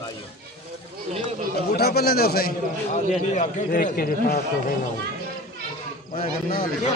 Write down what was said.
انگوٹھا پہ لیندے ہو سائیں؟ دیکھ کے۔ میں کہنا۔